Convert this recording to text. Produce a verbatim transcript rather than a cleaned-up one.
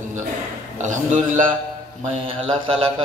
अल्हम्दुलिल्लाह, मैं अल्लाह ताला का।